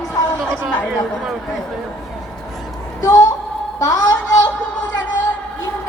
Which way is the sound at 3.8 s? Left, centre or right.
Left.